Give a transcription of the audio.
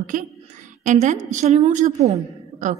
Okay, and then shall we move to the poem?